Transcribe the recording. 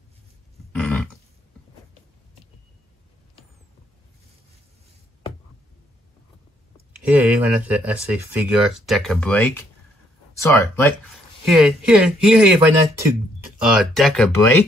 Here, right next to SA Figuarts Deca Break. Sorry, like here, right next to Deca Break.